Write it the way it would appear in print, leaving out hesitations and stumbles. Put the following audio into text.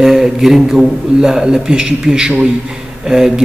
گرنگە و لە پێشی پێشەوەی.